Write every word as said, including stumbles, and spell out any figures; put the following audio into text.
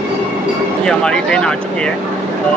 ये हमारी ट्रेन आ चुकी है।